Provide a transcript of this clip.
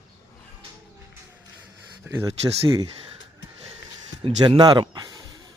ఇది వచ్చేసి జన్నారం.